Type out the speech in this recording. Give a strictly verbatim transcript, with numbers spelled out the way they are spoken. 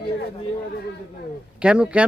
কেন কেন?